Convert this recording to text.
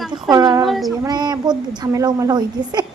করার মানে বহুত ঝামেলা উমেলা হয়ে গেছে।